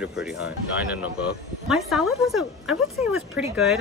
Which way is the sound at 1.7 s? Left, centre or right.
Centre.